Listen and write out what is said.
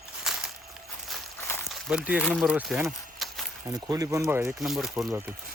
बलती एक नंबर बसते आहे ना. आणि खोली पण बघा, एक नंबर खोल जाते.